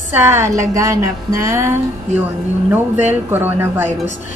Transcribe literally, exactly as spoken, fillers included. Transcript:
Sa laganap na yon, yung novel coronavirus.